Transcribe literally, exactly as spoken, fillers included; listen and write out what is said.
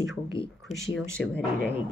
होगी, खुशियों से भरी रहेगी।